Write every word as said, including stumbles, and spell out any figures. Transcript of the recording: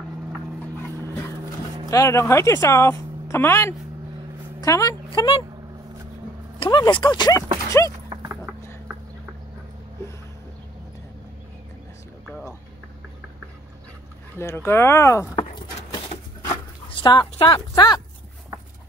Better don't hurt yourself. Come on. Come on, come on. Come on, let's go. Treat, treat. Goodness, little girl. Little girl. Stop, stop, stop.